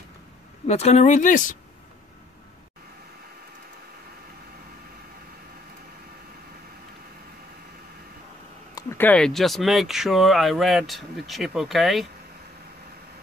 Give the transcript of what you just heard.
Let's gonna read this. Okay, just make sure I read the chip okay.